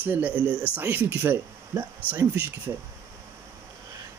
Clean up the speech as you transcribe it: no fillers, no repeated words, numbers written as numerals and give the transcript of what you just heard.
الصحيح فيه الكفاية. لا، الصحيح ما فيش الكفاية.